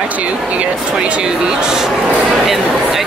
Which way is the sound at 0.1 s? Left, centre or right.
Right.